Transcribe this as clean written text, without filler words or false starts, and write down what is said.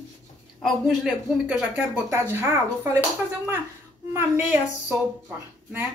Alguns legumes que eu já quero botar de ralo. Eu falei, vou fazer uma meia sopa, né?